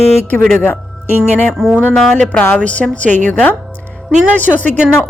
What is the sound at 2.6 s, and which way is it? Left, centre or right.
A woman's voice, left.